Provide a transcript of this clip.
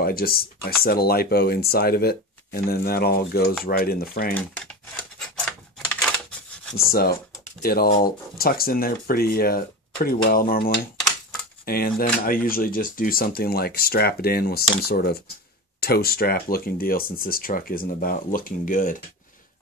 I set a LiPo inside of it, and then that all goes right in the frame. So it all tucks in there pretty well normally. And then I usually just do something like strap it in with some sort of tow strap looking deal, since this truck isn't about looking good.